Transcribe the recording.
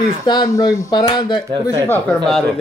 Stanno imparando. Come si fa a fermare?